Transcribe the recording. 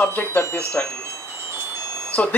Subject that they study. So